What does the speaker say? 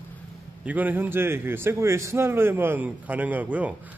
이거는 현재 그 세그웨이 스날러에만 가능하고요.